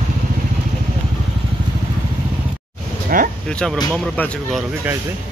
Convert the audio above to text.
यो चाहिँ हाम्रो मम्रो बाजेको घर हो कि गाई चाहिँ।